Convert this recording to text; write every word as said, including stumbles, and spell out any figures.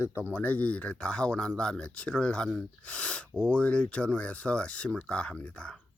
또 모내기를 다 하고 난 다음에 칠월 한 오 일 전후에서 심을까 합니다.